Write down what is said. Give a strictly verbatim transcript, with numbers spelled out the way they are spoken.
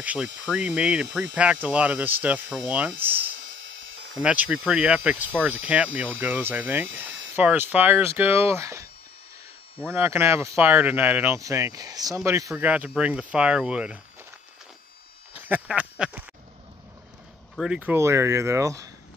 Actually pre-made and pre-packed a lot of this stuff for once. And that should be pretty epic as far as a camp meal goes, I think. As far as fires go, we're not gonna have a fire tonight, I don't think. Somebody forgot to bring the firewood. Pretty cool area though.